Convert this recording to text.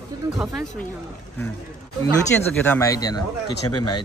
就跟烤番薯一样的。嗯，牛腱子给他买一点呢，给前辈买一点。